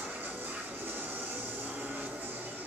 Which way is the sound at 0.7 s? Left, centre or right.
Right.